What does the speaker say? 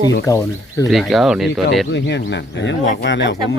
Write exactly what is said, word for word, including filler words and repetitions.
สี่เก้านี่ซื้อหลาย สี่เก้านี่ตัวเด็ด คือแห้งนั่นก็ยังบอกว่าแล้วผม